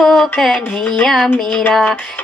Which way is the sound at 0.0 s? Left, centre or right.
Centre.